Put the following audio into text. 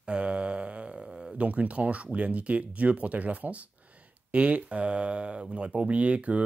Donc une tranche où il est indiqué « Dieu protège la France ». Et vous n'aurez pas oublié que